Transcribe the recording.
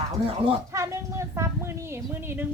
เอาเลยเอาเลย ถ้า10,000 sub มื้อนี้